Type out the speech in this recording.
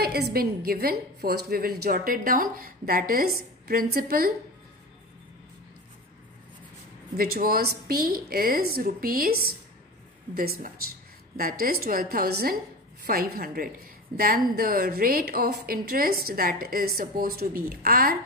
Is been given. First we will jot it down. That is principal, which was P, is rupees this much, that is 12,500. Then the rate of interest, that is supposed to be R.